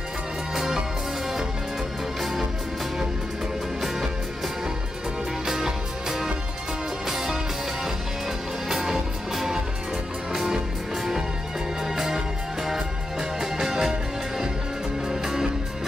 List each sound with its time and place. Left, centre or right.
0.6 s music: centre
5.5 s music: centre
8.6 s music: centre
11.8 s music: centre
15.0 s music: centre